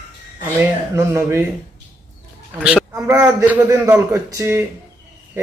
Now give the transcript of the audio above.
আমি নুর নবী। আমরা দীর্ঘদিন দল করছি।